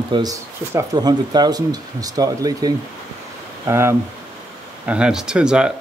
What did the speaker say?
Just after 100,000 and started leaking. And it turns out